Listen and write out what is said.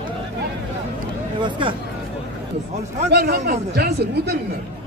Marhamat, Jasur, o'tiringlar.